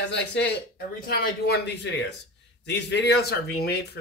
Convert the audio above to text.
As I say every time I do one of these videos, these videos are being made for